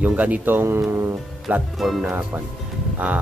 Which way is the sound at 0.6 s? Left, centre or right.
Right.